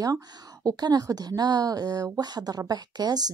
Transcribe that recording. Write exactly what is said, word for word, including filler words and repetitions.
وكناخذ هنا واحد الربع كاس.